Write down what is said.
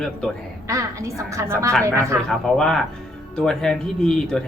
ลือกตัวแทน อันนี้สำคัญมากๆเลยนะคะ เลยครับ เพราะว่าตัวแทนที่ดีตัวแท